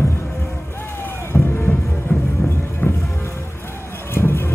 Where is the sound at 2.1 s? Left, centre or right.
Left.